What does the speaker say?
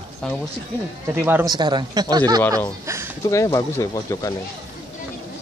Panggung musik ini jadi warung sekarang. Oh, jadi warung. Itu kayaknya bagus ya pojokannya.